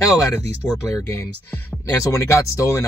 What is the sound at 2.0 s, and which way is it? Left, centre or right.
Speech, left.